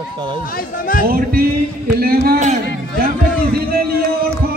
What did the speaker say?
14-11। Jump किसी ने लिया और।